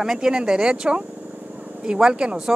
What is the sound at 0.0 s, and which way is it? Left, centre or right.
Speech, centre.